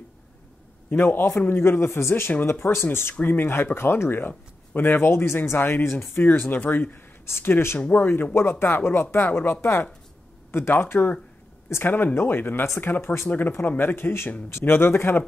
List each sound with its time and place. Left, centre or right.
0.8 s speech: left
3.2 s speech: left
7.2 s speech: left
7.8 s speech: left
8.4 s speech: left